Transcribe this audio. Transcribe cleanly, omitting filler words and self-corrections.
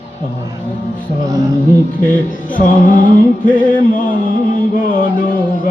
শঙ্খে শঙ্খে মঙ্গল।